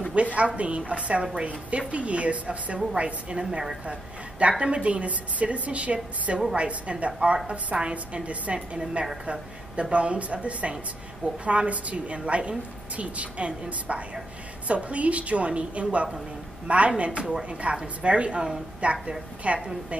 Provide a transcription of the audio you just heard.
With our theme of celebrating 50 years of civil rights in America, Dr. Medina's Citizenship, Civil Rights, and the Art of Science and Dissent in America, The Bones of the Saints, will promise to enlighten, teach, and inspire. So please join me in welcoming my mentor and Coppin's very own, Dr. Catherine.